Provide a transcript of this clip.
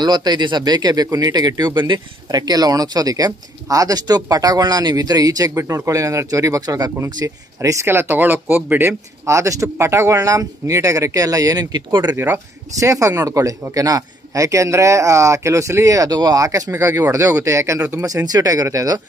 45 ದಿವಸ ಬೇಕೇ ಬೇಕು ನೀಟಾಗಿ ಟ್ಯೂಬ್ ಬಂದು ರೆಕ್ಕೆ ಎಲ್ಲ ಒಣಗಿಸೋದಕ್ಕೆ. ಆದಷ್ಟು ಪಟಗಳನ್ನ ನೀವು ಇದ್ರೆ ಈಚೆಗೆ ಬಿಟ್ಟು ನೋಡ್ಕೊಳ್ಳಿ, ಅಂದ್ರೆ ಚೋರಿ ಬಾಕ್ಸ್ ಒಳಗೆ ಹಾಕಿ ಒಣಗಿಸಿ, ರಿಸ್ಕ್ ಎಲ್ಲ ತೊಗೊಳಕ್ಕೆ ಹೋಗ್ಬಿಡಿ. ಆದಷ್ಟು ಪಟಗಳನ್ನ ನೀಟಾಗಿ ರೆಕ್ಕೆ ಎಲ್ಲ ಏನೇನು ಕಿತ್ಕೊಟ್ಟಿರ್ತೀರೋ ಸೇಫಾಗಿ ನೋಡ್ಕೊಳ್ಳಿ, ಓಕೆನಾ? ಯಾಕೆಂದರೆ ಕೆಲವು ಸಲ ಅದು ಆಕಸ್ಮಿಕವಾಗಿ ಒಡೆದೇ ಹೋಗುತ್ತೆ, ಯಾಕೆಂದರೆ ತುಂಬ ಸೆನ್ಸಿಟಿವ್ ಆಗಿರುತ್ತೆ ಅದು.